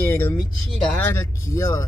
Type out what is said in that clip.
Me tiraram aqui, ó.